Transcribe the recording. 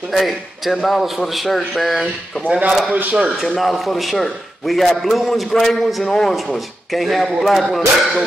Hey, $10 for the shirt, man. Come on. $10 for the shirt. $10 for the shirt. We got blue ones, gray ones, and orange ones. Can't have a black one unless you go.